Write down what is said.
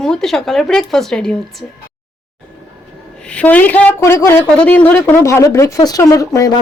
মুহূর্তে সকালের breakfast ready হচ্ছে। শরীর খারাপ করে করে কতদিন ধরে কোনো ভালো ব্রেকফাস্ট আমার মানে।